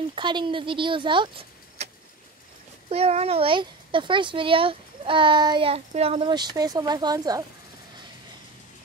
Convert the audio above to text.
Cutting the videos out. We are on our way. The first video, yeah, we don't have that much space on my phone, so.